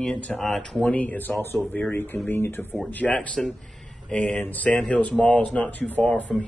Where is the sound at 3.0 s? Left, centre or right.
Centre.